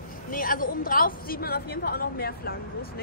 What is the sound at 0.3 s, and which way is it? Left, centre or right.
A woman's voice, left.